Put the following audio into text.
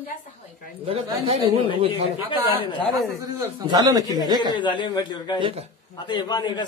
लगेच काय नाही, होईल, होईल, झालं. झालं ना क्लिअर, हे काय? झाले म्हटल्यावर काय? हे काय? आता हे पाणी.